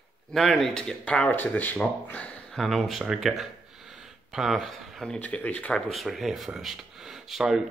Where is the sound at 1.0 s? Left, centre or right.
Left.